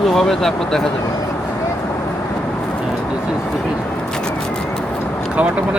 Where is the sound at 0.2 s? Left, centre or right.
Centre.